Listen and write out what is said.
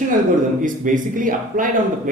Algorithm is basically applied on the